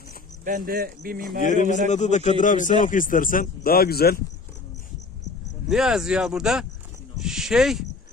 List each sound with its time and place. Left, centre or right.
0.5 s speech: right
1.4 s a man's voice: left
5.7 s speech: centre
7.2 s a sound: centre